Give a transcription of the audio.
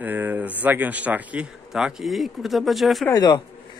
Z zagęszczarki, tak? I kurde, będzie frajda.